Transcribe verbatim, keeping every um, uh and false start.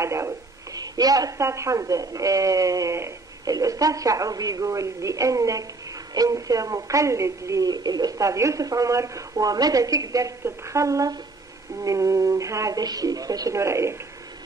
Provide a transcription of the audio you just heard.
عداوي. يا أستاذ حمزة، آه الأستاذ شعوبي يقول بأنك أنت مقلد للأستاذ يوسف عمر، ومدى تقدر تتخلص من هذا الشيء، فشنو رأيك؟